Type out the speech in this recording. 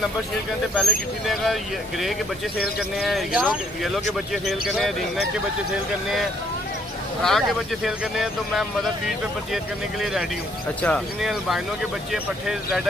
Number share करने से पहले किसी ने अगर ग्रे के बच्चे सेल करने हैं, येलो के बच्चे सेल करने हैं, रिंगनेक के बच्चे सेल करने हैं, कहाँ के बच्चे सेल करने हैं, तो मैं मदर फीड पे परचेज करने के लिए रेडी हूँ। अच्छा। किसी ने अल्बाइनो के बच्चे पट्टे रेड।